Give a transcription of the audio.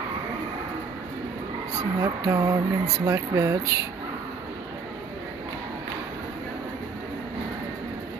Select dog and select bitch.